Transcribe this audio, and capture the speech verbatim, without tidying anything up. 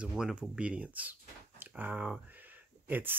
One of obedience. Uh, it's